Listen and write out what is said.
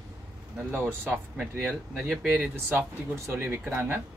நல்ல ஒரு soft material. நிறைய பேர் இது சாஃப்டி கூட சொல்லி விற்கிறாங்க.